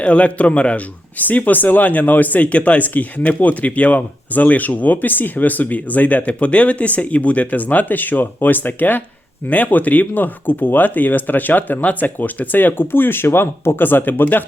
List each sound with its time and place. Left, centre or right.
0.0 s speech: left